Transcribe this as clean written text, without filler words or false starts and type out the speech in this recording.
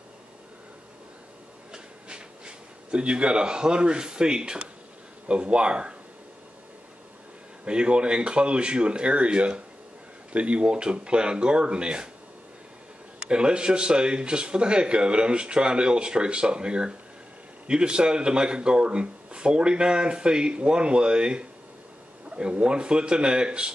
That you've got 100 feet of wire, and you're going to enclose you an area that you want to plant a garden in. And let's just say, just for the heck of it, I'm just trying to illustrate something here. You decided to make a garden 49 feet one way and 1 foot the next.